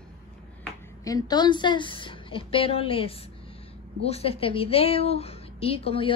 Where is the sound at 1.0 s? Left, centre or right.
Centre.